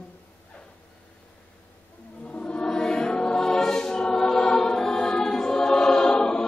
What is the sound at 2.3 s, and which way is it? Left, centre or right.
Choir, centre.